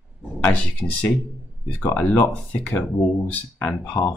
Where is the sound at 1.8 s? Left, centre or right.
Left.